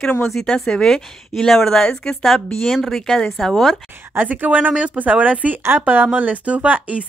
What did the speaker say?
Cremosita se ve y la verdad es que está bien rica de sabor. Así que bueno, amigos, pues ahora sí apagamos la estufa y